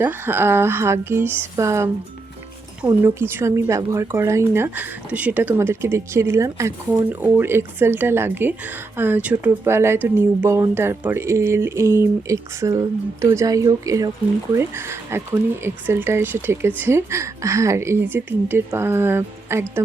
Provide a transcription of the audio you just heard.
Huggies বা অন্য কিছু আমি ব্যবহার করাই না, তো সেটা তোমাদেরকে দেখিয়ে দিলাম। এখন ওর এক্সেলটা লাগে, ছোটোবেলায় তো নিউবর্ন, তারপর L, M, Excel, তো যাই হোক এরকম করে এখনই এক্সেলটা এসে ঠেকেছে। আর এই যে তিনটে একদম।